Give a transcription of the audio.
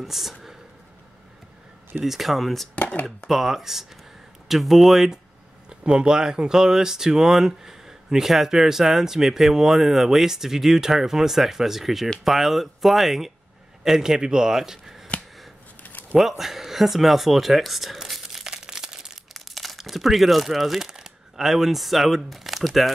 Get these commons in the box. Devoid, 1 black, 1 colorless, 2/1. When you cast Barrier Silence, you may pay 1 in a waste. If you do, target opponent sacrifice a creature. Flying and can't be blocked. Well, that's a mouthful of text. It's a pretty good Eldrazi. I would put that.